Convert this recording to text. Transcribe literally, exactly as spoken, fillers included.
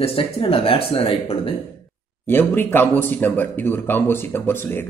இந்த ஸ்ட்ரக்சரை நான் வேர்ட்ஸில் ரைட் பண்ணுது. Every composite number, இது ஒரு காம்போசிட் நம்பர் சொல்லியிருக்கேன்.